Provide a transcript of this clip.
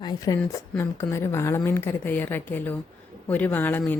Hi friends, നമുക്കിന്നൊരു വാളമീൻ കറി തയ്യാറാക്കിയാലോ. ഒരു വാളമീൻ